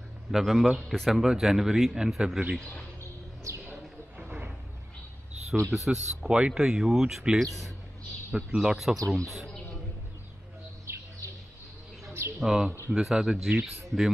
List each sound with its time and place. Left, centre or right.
0.3 s a man's voice: centre
3.6 s a sound: right
5.7 s speech: centre
8.5 s a man's voice: centre
10.9 s bird: right
12.1 s bird: right
12.4 s speech: centre